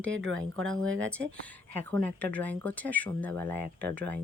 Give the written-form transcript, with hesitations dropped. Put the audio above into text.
Drawing করা হয়ে গেছে, এখন একটা ড্রয়িং করছে আর সন্ধ্যাবেলায় একটা ড্রয়িং।